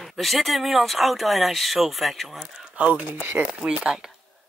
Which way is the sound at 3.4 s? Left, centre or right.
Right.